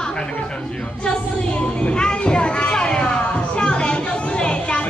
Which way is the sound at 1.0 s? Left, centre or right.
Left.